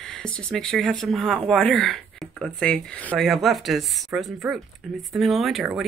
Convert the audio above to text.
Just make sure you have some hot water. Let's say all you have left is frozen fruit and it's the middle of winter. What do